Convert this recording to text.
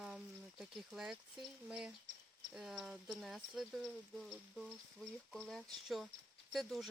Таких лекцій ми донесли до своїх колег, що це дуже.